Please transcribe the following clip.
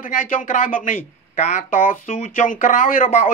ថ្ងៃចុងក្រោយមកនេះ ការតស៊ូចុងក្រោយរបស់